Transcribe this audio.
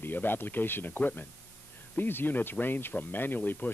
Of application equipment. These units range from manually pushed